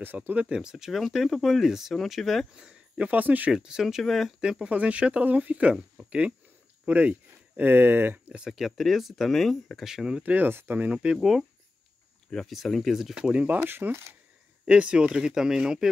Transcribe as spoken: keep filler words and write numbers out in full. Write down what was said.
Pessoal, tudo é tempo. Se eu tiver um tempo, eu ponho lisa. Se eu não tiver, eu faço enxerto. Se eu não tiver tempo para fazer enxerto, elas vão ficando, ok? Por aí. É, essa aqui é a treze também, a caixinha número treze, essa também não pegou. Já fiz a limpeza de folha embaixo, né? Esse outro aqui também não pegou.